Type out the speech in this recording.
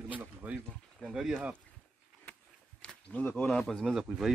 Zimeanza kuiva hivi. Ukiangalia hapa unaweza kuona hapa zimeanza kuiva.